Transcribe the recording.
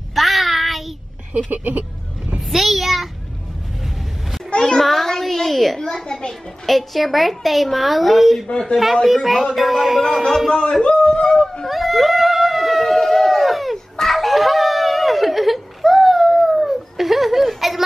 Bye. See ya. Molly. It's your birthday, Molly. Happy birthday, Molly. Happy birthday. Hug, everybody, hug Molly. Woo! Molly! Woo! It's